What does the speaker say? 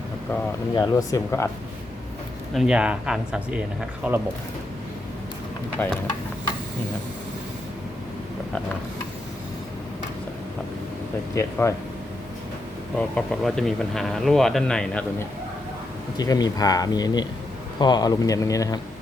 แล้วก็น้ำยารั่วซึมก็อัด น้ำยา R3CA นะฮะเข้าระบบ ไปนะครับ นี่ครับ ก็อัดมา ครับใส่เกียร์ค่อย ก็ปรากฏว่าจะมีปัญหารั่วด้านในนะครับตัวนี้ เมื่อกี้ก็มีผ่ามีอันนี้ท่ออลูมิเนียมตรงนี้นะครับ